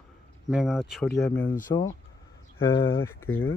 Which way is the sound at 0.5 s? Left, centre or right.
Centre.